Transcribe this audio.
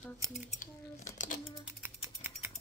Of the hairs here.